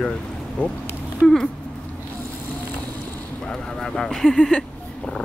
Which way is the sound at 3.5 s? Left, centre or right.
Centre.